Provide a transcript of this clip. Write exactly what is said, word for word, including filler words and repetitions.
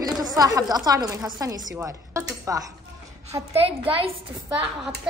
بده تفاحة، بدي اقطع له منها. استني سوار، تفاح. حطيت guys تفاح وحطيت.